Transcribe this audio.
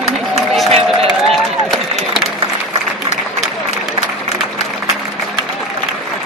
They have a bit of a lemon.